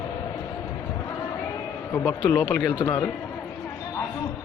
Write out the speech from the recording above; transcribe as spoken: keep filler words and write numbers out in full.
భక్తులు లోపలికి వెళ్తున్నారు.